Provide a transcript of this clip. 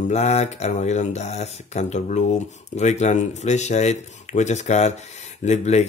Black, Armageddon Death, Cantor Blue, Reikland Fleshshade, White Scar, Lip Blake.